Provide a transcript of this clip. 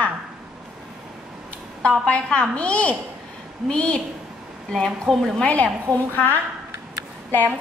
ต่อไปค่ะมีดแหลมคมหรือไม่แหลมคมคะ แหลม